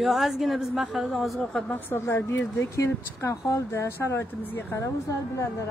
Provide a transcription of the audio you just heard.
Yo, ozgina biz mahalladan oziq ovqat mahsulotlari berdik, kelib chiqqan holda sharoitimizga qarab o'zlari biladilar.